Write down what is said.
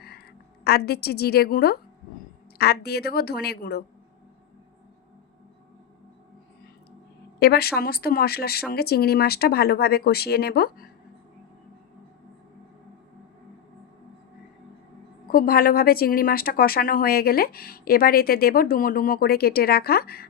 আর দিচ্ছি জিরে গুঁড়ো, আর দিয়ে দেবো ধনে গুঁড়ো। এবার সমস্ত মশলার সঙ্গে চিংড়ি মাছটা ভালোভাবে কষিয়ে নেব। খুব ভালোভাবে চিংড়ি মাছটা কষানো হয়ে গেলে এবার এতে দেব ডুমো ডুমো করে কেটে রাখা